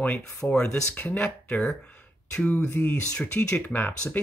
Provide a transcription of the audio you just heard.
For this connector to the strategic maps. It